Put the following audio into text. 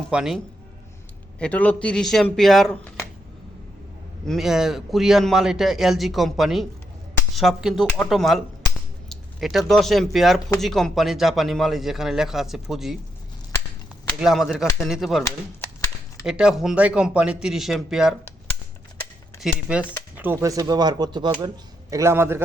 Company. এটা হলো 30 ampere Korean মাল, এটা এলজি কোম্পানি, সব কিন্তু অটো মাল। এটা 10 ampere Fuji company, জাপানি মাল, এই যেখানে লেখা আছে ফুজি, এগুলো আমাদের কাছে নিতে পারবেন। এটা Hyundai company, 30 ampere, 3 phase 2 ফেসে ব্যবহার করতে পারবেন। এগুলো আমাদের।